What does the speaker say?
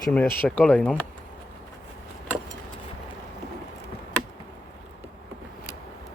Zobaczymy jeszcze kolejną.